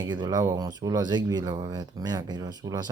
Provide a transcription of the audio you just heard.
કીધું લાવો હું ચૂલો જગવી લઉં હવે. તો મેં કર્યો ચૂલો.